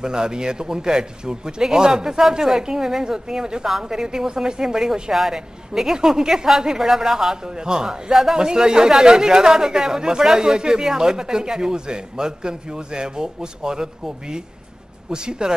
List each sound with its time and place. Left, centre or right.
0.0 s speech: right